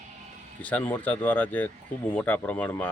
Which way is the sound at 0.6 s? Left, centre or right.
Centre.